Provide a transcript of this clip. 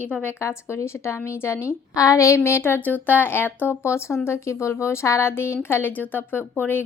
কিভাবে কাজ করি সেটা আমি জানি। আর এই মেয়েটার জুতা এত পছন্দ কি বলবো, সারাদিন খালি জুতা পরেই।